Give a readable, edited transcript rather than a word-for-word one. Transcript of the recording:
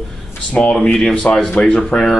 small to medium-sized laser printer.